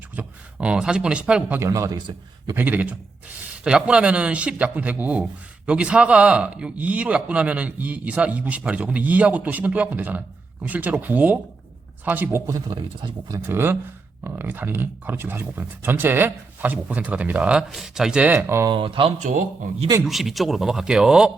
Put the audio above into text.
그죠? 40분의 18 곱하기 얼마가 되겠어요? 요 100이 되겠죠. 자, 약분하면은 10 약분 되고, 여기 4가 2로 약분하면은 2, 2, 4, 2, 9, 18이죠. 근데 2하고 또 10은 또 약분 되잖아요. 그럼 실제로 9, 5, 45%가 되겠죠. 45%. 여기 단위 가로치고 45%. 전체의 45%가 됩니다. 자, 이제 다음 쪽 262쪽으로 넘어갈게요.